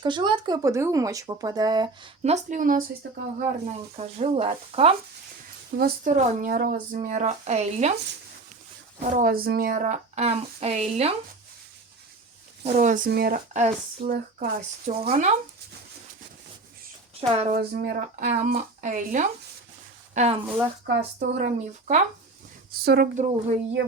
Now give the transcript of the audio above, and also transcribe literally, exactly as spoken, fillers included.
Жилеткою подивимося, чи попадає. На столі у нас ось така гарненька жилетка. Двостороння розміру L, розмір M L, розмір S легка стьогана, ще розмір M L, M легка сто грамівка, сорок два.